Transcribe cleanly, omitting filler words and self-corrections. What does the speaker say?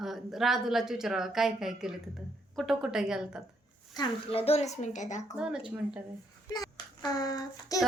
राधूला विचारावं काय काय केलं तिथं, कुठं कुठं गेलतात? थांब, तुला 2च मिनिटं दाखव. 2च मिनिटं. ते.